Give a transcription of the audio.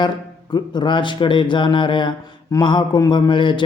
प्रयागराजकडे जाणाऱ्या महाकुंभमेळ्याच्या.